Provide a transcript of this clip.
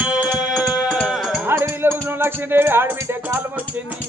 ఆడవిల్ల లక్ష్మీదేవి ఆడబిడ్డ కాళ్ళు మొక్కింది.